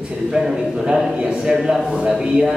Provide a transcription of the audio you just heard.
El plano electoral y hacerla por la vía.